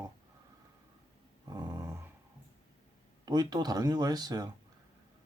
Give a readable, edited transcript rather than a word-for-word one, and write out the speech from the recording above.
또 다른 이유가 있어요.